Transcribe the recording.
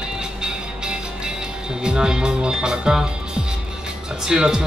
נגינה היא מאוד מאוד חלקה. הצליל עצמו.